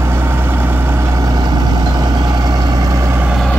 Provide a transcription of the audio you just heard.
(no speech)